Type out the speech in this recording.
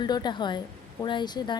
উল্টোটা হয়, ওরা এসে।